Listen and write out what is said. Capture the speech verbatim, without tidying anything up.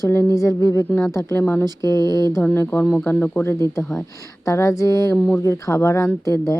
আসলে নিজের বিবেক না থাকলে মানুষকে এই ধরনের কর্মকাণ্ড করে দিতে হয়। তারা যে মুরগির খাবার আনতে দেয়।